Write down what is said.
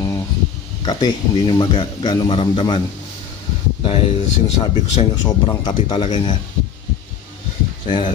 kati, hindi nyo gaano maramdaman. Dahil sinasabi ko sa inyo, sobrang kati talaga niya. So yan,